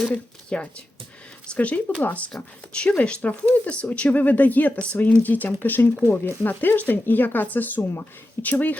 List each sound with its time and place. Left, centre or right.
0.0 s a woman's voice: centre